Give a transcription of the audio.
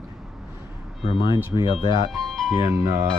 Reminds me of that in